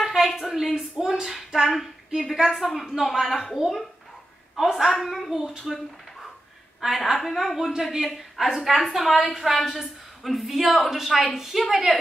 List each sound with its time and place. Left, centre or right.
0.0 s a sound: centre
0.7 s a woman's voice: centre
4.9 s a woman's voice: centre
5.3 s a woman's voice: centre
7.1 s a woman's voice: centre